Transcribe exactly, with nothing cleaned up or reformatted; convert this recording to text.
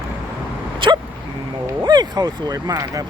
ชุบโอ้ยเข้าสวยมากครับ